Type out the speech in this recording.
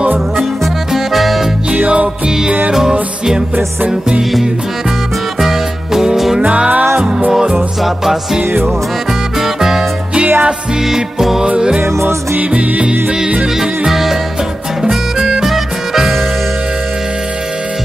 Yo quiero siempre sentir una amorosa pasión y así podremos vivir.